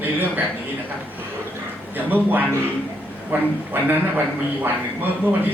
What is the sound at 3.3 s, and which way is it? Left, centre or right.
A man's voice, right.